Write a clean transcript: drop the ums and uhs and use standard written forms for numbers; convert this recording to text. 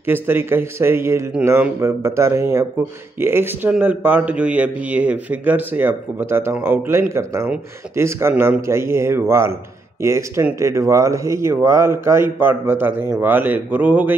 किस तरीके से ये नाम बता रहे हैं आपको। ये एक्सटर्नल पार्ट जो ये अभी ये फिगर से आपको बताता हूँ, आउटलाइन करता हूँ, तो इसका नाम क्या ये है वाल। ये एक्सटेंडेड वाल है, ये वाल का ही पार्ट बताते हैं। वाल ग्रो हो गई।